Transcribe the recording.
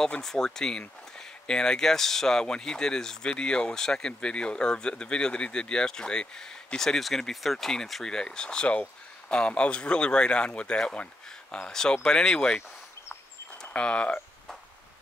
And 14. And I guess when he did his video, second video, or the video that he did yesterday, he said he was going to be 13 in 3 days. So I was really right on with that one. But anyway,